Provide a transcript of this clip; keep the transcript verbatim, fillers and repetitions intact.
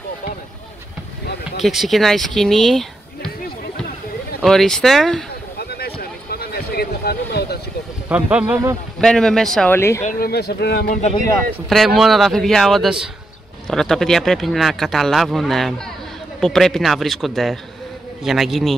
Και ξεκινάει η σκηνή. Ορίστε. Πάμε, πάμε, πάμε. Μπαίνουμε μέσα όλοι. Μπαίνουμε μέσα, πρέπει να μόνο τα παιδιά. Πρέπει μόνο τα παιδιά, όντως. Τώρα τα παιδιά πρέπει να καταλάβουν που πρέπει να βρίσκονται για να γίνει.